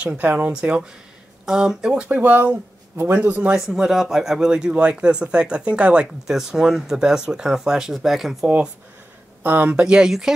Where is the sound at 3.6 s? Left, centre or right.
Centre.